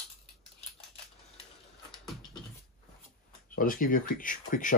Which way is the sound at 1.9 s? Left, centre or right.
Centre.